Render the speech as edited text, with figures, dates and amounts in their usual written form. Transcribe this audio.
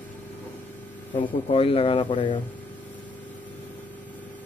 हमको कॉइल लगाना पड़ेगा।